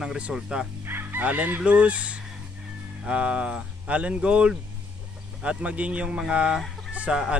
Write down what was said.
Ng resulta. Allen Blues, Allen Gold, at maging yung mga sa